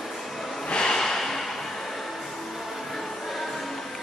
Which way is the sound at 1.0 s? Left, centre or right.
Centre.